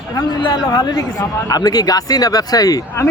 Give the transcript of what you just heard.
আলহামদুলিল্লাহ, আল্লাহ ভালো রেখেছে। আপনি কি গাছি না ব্যবসায়ী? আমি।